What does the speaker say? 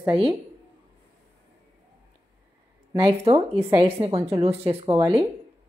నైఫ్తో ఈ సైడ్స్ని కొంచెం లూజ్ చేసుకోవాలి.